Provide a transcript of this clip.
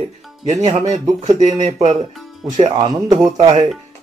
यानी हमें दुख देने पर उसे आनंद होता है।